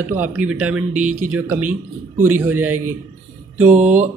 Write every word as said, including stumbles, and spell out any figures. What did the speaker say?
तो आपकी vitamin D की जो कमी पूरी हो जाएगी। तो।